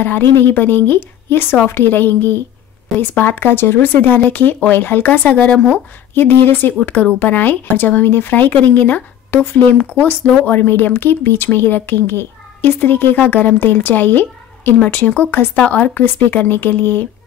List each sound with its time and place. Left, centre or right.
0.0 s a woman's voice: left